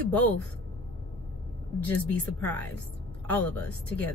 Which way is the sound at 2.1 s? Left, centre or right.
Centre.